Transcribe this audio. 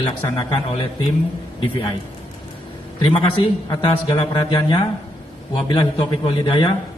Dilaksanakan oleh tim DVI. Terima kasih atas segala perhatiannya. Wabillahi taufiq wal hidayah.